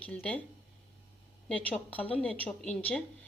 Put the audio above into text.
Şekilde ne çok kalın ne çok ince.